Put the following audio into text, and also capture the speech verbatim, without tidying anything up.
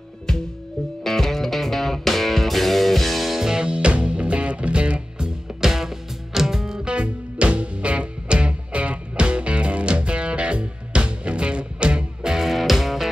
(no speech)